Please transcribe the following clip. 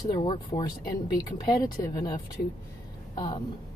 To their workforce and be competitive enough to